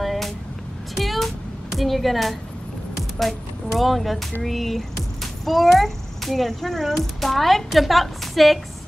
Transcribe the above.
1, 2, then you're gonna like roll and go 3, 4. You're gonna turn around, 5, jump out, 6.